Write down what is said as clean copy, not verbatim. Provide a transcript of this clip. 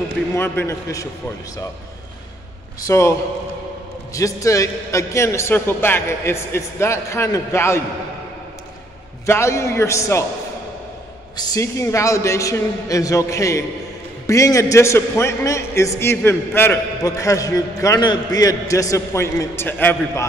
Will be more beneficial for yourself. So just to, again, to circle back, it's that kind of value. Value yourself. Seeking validation is okay. Being a disappointment is even better because you're gonna be a disappointment to everybody.